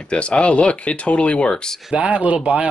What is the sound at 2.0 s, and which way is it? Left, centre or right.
Speech, right.